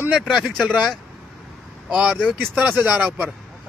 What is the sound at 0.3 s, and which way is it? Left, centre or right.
Speech, centre.